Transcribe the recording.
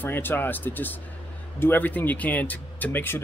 Franchise to just do everything you can to make sure.